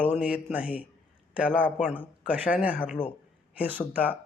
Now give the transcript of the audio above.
कळून येत नाही. त्याला आपण कशाने हरलो हे सुद्धा.